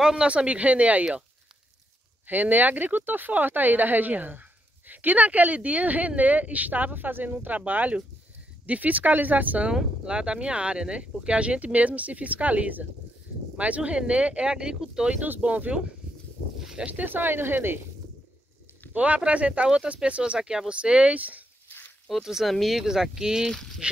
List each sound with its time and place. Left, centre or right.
0.0 s speech: centre
0.3 s speech: right
2.2 s speech: right
10.0 s speech: right
14.5 s speech: centre
15.1 s speech: right
15.4 s speech: right
17.0 s speech: right
18.9 s speech: right
20.3 s speech: centre
21.2 s speech: right
22.1 s speech: centre
22.8 s speech: centre
23.8 s speech: right